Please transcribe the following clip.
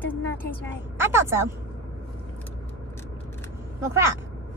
Does not taste right. I thought so. Well, crap.